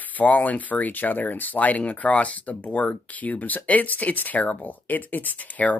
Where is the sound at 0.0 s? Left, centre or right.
Left.